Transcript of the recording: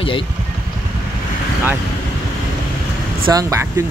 Quý vị. Rồi. Sơn bạc chân.